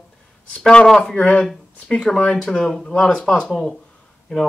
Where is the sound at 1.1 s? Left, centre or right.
Centre.